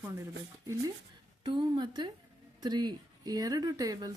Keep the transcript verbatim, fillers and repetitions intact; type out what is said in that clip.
ಕೊಂಡಿರಬೇಕು. ಇಲ್ಲಿ ಟೂ ಮತ್ತು ತ್ರೀ ಎರಡು ಟೇಬಲ್ಸ್.